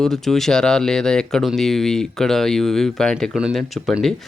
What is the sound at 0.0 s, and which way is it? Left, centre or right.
Speech, centre.